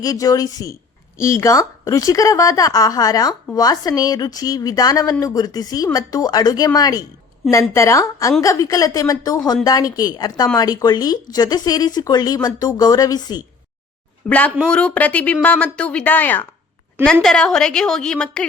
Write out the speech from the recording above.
ಜೋಡಿಸಿ. ಈಗ ರುಚಿಕರವಾದ ಆಹಾರ, ವಾಸನೆ, ರುಚಿ, ವಿಧಾನವನ್ನು ಗುರುತಿಸಿ ಮತ್ತು ಅಡುಗೆ ಮಾಡಿ. ನಂತರ ಅಂಗವಿಕಲತೆ ಮತ್ತು ಹೊಂದಾಣಿಕೆ ಅರ್ಥ ಮಾಡಿಕೊಳ್ಳಿ, ಜೊತೆ ಸೇರಿಸಿಕೊಳ್ಳಿ ಮತ್ತು ಗೌರವಿಸಿ. ಬ್ಲಾಕ್ 3, ಪ್ರತಿಬಿಂಬ ಮತ್ತು ವಿದಾಯ. ನಂತರ ಹೊರಗೆ ಹೋಗಿ ಮಕ್ಕಳಿಗೆ.